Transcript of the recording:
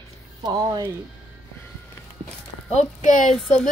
Fine. Okay, so